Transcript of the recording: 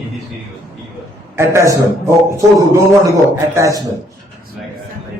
Attachment. Oh, those who don't want to go, attachment.